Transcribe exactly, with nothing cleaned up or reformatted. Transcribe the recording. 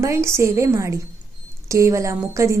Combined ಸೇವೆ ಮಾಡಿ. ಕೇವಲ ಮುಖದಿಂದ.